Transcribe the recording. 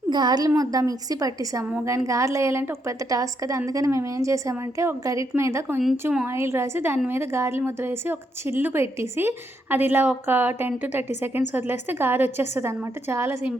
గారెల ముద్ద మిక్సీ పట్టేసాము. కానీ గారెలు వేయాలంటే ఒక పెద్ద టాస్క్ కదా. అందుకని మేము ఏం చేసామంటే ఒక గరిట మీద కొంచెం ఆయిల్ రాసి దాని మీద గారెల ముద్ద వేసి ఒక చిల్లు పెట్టేసి అది ఇలా ఒక 10 to 30 seconds వదిలేస్తే గారె వచ్చేస్తుంది అనమాట. చాలా సింపుల్.